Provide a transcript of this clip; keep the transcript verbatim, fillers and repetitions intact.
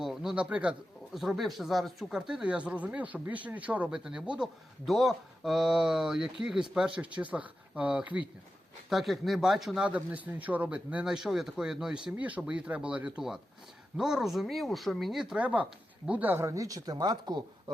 Ну, наприклад, зробивши зараз цю картину, я зрозумів, що більше нічого робити не буду до е, якихось перших числах е, квітня. Так як не бачу надобності нічого робити. Не знайшов я такої одної сім'ї, щоб її треба було рятувати. Но розумів, що мені треба буде ограничити матку.